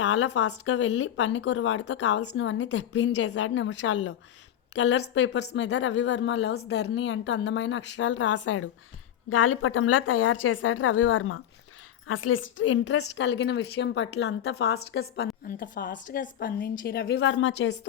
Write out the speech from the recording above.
చాలా ఫాస్ట్గా వెళ్ళి పని కుర్రవాడితో కావాల్సినవన్నీ తెప్పించేశాడు నిమిషాల్లో. కలర్స్ పేపర్స్ మీద రవివర్మ లవ్స్ ధరణి అంటూ అందమైన అక్షరాలు రాశాడు. గాలిపటంలా తయారు చేశాడు రవివర్మ. అసలు ఇంట్రెస్ట్ కలిగిన విషయం పట్ల అంత ఫాస్ట్గా స్పందించి రవివర్మ చేస్తూ.